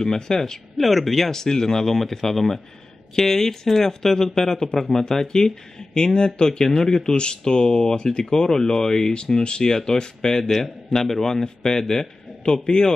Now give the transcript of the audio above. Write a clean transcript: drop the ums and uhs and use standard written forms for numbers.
Θες; Λέω ρε παιδιά, στείλτε να δούμε τι θα δούμε. Και ήρθε αυτό εδώ πέρα το πραγματάκι, είναι το καινούριο του στο αθλητικό ρολόι, στην ουσία το F5, number 1 F5, το οποίο